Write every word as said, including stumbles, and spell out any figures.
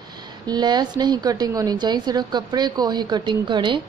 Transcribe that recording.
Less नहीं cutting होनी चाहिए, सिर्फ कपड़े को ही कटिंग करें।